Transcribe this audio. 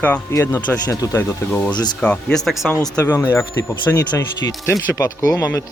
I jednocześnie tutaj do tego łożyska jest tak samo ustawiony jak w tej poprzedniej części. W tym przypadku mamy